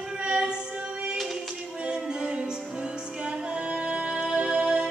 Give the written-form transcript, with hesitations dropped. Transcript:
Rest so easy when there's blue sky.